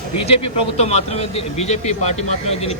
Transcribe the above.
BJP ప్రభుత్వం మాత్రమే, BJP party మాత్రమే దీన్ని.